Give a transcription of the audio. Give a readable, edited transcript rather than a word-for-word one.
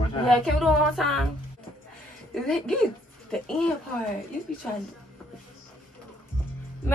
Yeah, can we do it one more time? Is it the end part? You be trying to.